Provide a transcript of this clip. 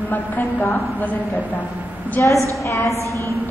मक्खन का वज़न करता। Just as he